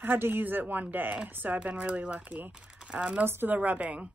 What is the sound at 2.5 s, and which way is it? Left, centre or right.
Crumpling, centre.